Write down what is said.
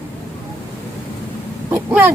Met.